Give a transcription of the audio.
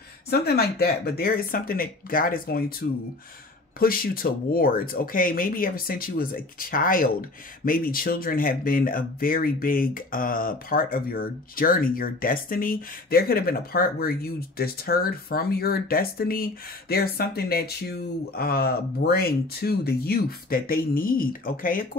Something like that. But there is something that God is going to push you towards, okay? Maybe ever since you was a child, maybe children have been a very big part of your journey, your destiny. There could have been a part where you deterred from your destiny. There's something that you bring to the youth that they need, okay?